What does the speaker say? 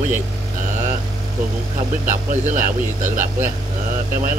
Quý vị. Tôi cũng không biết đọc nó như thế nào, quý vị tự đọc nha. Cái máy.